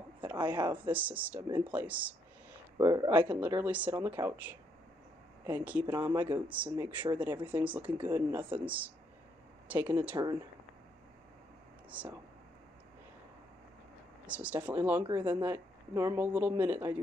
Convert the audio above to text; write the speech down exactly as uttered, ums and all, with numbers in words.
that I have this system in place where I can literally sit on the couch and keep an eye on my goats and make sure that everything's looking good and nothing's taking a turn. So this was definitely longer than that normal little minute I do.